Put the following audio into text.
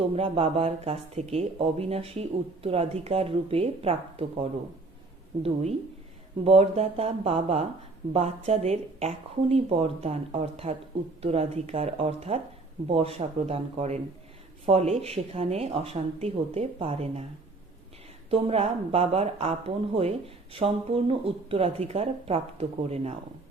তোমরা বাবার কাছ থেকে অবিনাশী উত্তরাধিকার রূপে প্রাপ্ত করো। 2, বরদাতা বাবা বাচ্চাদের এখনই বরদান অর্থাৎ উত্তরাধিকার অর্থাৎ বর্ষা প্রদান করেন, ফলে সেখানে অশান্তি হতে পারে না। তোমরা বাবার আপন হয়ে সম্পূর্ণ উত্তরাধিকার প্রাপ্ত করে নাও।